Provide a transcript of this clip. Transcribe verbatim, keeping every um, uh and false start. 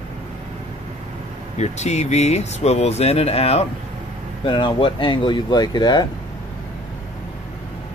Your T V swivels in and out, depending on what angle you'd like it at.